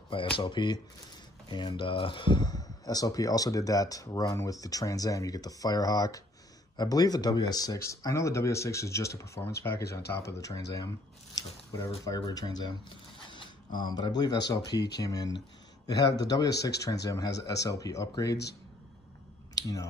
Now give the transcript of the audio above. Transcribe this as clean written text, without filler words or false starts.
By SLP. And SLP also did that run with the Trans Am. You get the Firehawk. I believe the WS6. I know the WS6 is just a performance package on top of the Trans Am, or whatever, Firebird Trans Am. But I believe SLP came in. It had the WS6 Trans Am has SLP upgrades. You know,